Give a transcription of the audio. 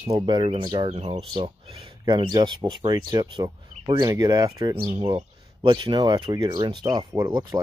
A little better than a garden hose. So got an adjustable spray tip. So we're going to get after it, and we'll let you know after we get it rinsed off what it looks like.